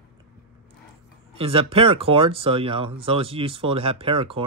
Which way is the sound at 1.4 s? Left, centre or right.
Centre.